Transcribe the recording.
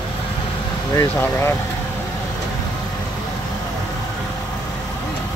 There's Hot Rod.